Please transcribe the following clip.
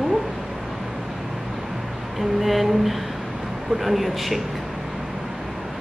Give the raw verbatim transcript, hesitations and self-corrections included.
And then put on your cheek.